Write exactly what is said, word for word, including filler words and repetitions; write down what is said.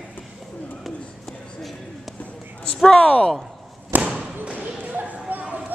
Sprawl.